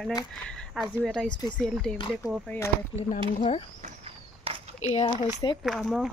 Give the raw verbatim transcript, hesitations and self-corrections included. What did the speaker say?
কাৰণে আজিও এটা special day' বুলি ক'ব পাৰি। আৰু এইফালে নামঘৰ, এয়া হৈছে কোৱামৰ।